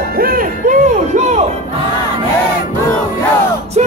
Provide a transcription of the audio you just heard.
핵무효! 탄핵무효!